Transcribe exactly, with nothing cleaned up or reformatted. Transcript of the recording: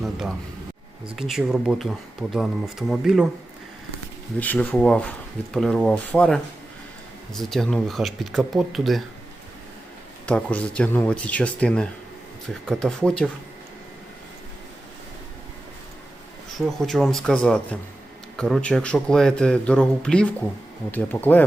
Да. Закінчив роботу по даному автомобілю. Відшліфував, відполірував фари, затягнув їх аж під капот туди. Також затягнув оці частини цих катафотів. Що я хочу вам сказати? Коротше, якщо клеїти дорогу плівку, от я поклеїв.